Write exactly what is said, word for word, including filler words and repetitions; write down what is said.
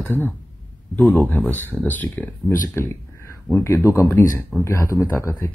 है ना, दो लोग हैं बस इंडस्ट्री के म्यूजिकली, उनके दो कंपनीज हैं, उनके हाथों में ताकत है।